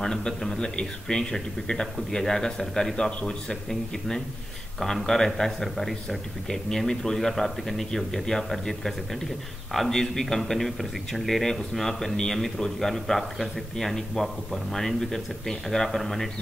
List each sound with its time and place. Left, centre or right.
0.0 s speech: centre
3.1 s a man's voice: left
3.4 s speech: centre